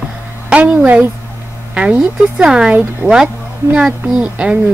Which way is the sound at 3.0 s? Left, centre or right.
Right.